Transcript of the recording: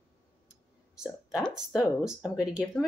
So that's those. I'm going to give them a